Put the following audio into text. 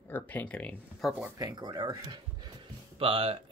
Or pink, I mean. Purple or pink or whatever. But